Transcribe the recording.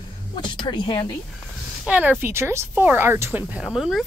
which is pretty handy. And our features for our twin panel moonroof.